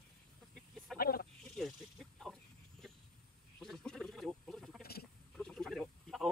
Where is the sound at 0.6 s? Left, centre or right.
Centre.